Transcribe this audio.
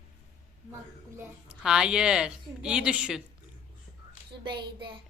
Makbule. Hayır. İyi düşün. Zübeyde.